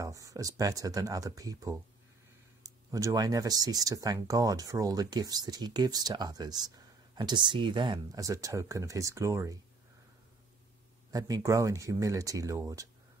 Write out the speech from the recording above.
As better than other people? Or do I never cease to thank God for all the gifts that he gives to others, and to see them as a token of his glory? Let me grow in humility, Lord.